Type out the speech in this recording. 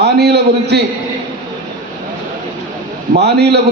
మానీయుల గురించి.